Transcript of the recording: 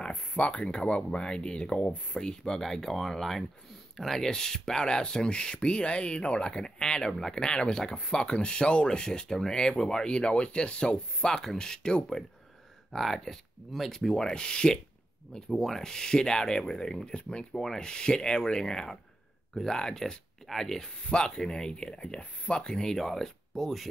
I fucking come up with my ideas. I go on Facebook, I go online, and I just spout out some spiel, you know, like an atom. Like an atom is like a fucking solar system, and everybody, you know, it's just so fucking stupid. It just makes me want to shit. Makes me want to shit out everything. Just makes me want to shit everything out. Because I just fucking hate it. I just fucking hate all this bullshit.